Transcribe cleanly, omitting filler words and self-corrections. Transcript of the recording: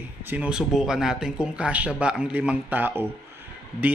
Sinusubukan natin kung kasya ba ang limang tao.